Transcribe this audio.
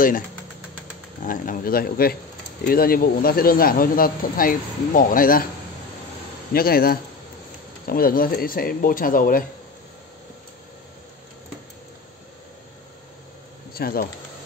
Dây này. Đấy, là một cái dây, ok. Thì bây giờ nhiệm vụ của chúng ta sẽ đơn giản thôi, chúng ta thay bỏ cái này ra, nhấc cái này ra. Xong bây giờ chúng ta sẽ bôi tra dầu vào đây, tra dầu.